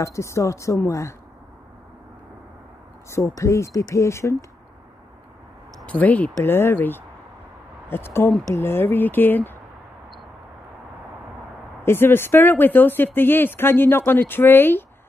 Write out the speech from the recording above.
Have to start somewhere. So please be patient. It's really blurry. It's gone blurry again. Is there a spirit with us? If there is, can you knock on a tree?